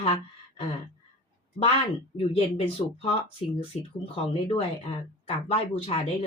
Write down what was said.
คะ บ้านอยู่เย็นเป็นสุขเพราะสิ่งศักดิ์สิทธิ์คุ้มครองได้ด้วยกราบไหว้บูชาได้เลย